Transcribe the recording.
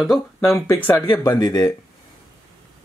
ನಮ್ಮ ಪಿಕ್ಸಾರ್ಟ್ಗೆ ಬಂದಿದೆ.